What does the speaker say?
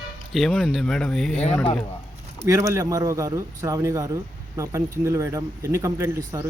ఏమనింది madam? ఏమని అడిగారు? Veeravalli MRO గారు శ్రావణి గారు నా పని చిందులు వేయడం, ఎన్ని కంప్లైంట్లు ఇస్తారు?